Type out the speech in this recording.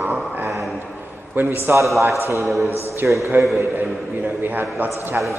And when we started Life Teen, it was during COVID, and we had lots of challenges.